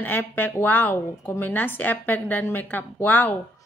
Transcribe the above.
Efek wow, kombinasi efek dan makeup wow.